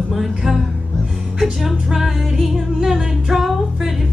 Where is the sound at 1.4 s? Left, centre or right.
Centre.